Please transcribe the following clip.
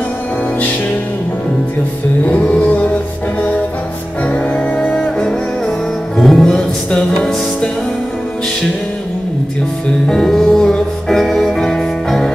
שירות יפה. רוח סתיו עשתה שירות יפה. רוח סתיו.